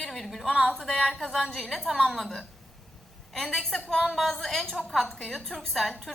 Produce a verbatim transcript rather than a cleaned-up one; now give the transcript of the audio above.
bir virgül on altı değer kazancı ile tamamladı. Endekse puan bazlı en çok katkıyı Turkcell,